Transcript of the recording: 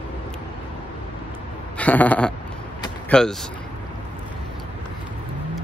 Because.